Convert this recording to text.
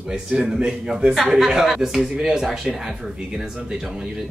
Wasted in the making of this video. This music video is actually an ad for veganism. They don't want you to